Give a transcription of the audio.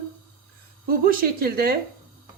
Bu şekilde.